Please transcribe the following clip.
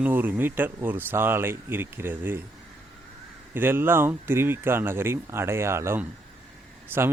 500 metre ஒரு சாலை இருக்கிறது. இதெல்லாம் திருவிக நகரின் அடையாளம்.